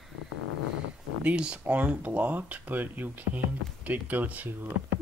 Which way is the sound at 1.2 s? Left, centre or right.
Right.